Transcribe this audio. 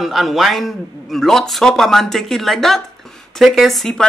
And wine, lots up a man take it like that. Take a sip.